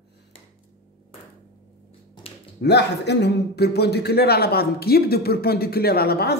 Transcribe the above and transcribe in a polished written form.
نلاحظ انهم perpendiculaires على بعضهم. كي يبدو perpendiculaires على بعض.